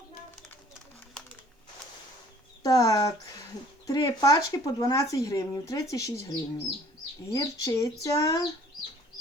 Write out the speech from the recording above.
Так, три пачки по 12 гривень, 36 гривень. Гірчиця.